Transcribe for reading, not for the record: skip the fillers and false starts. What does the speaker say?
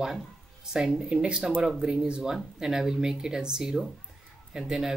1. So index number of green is 1, and I will make it as 0, and then I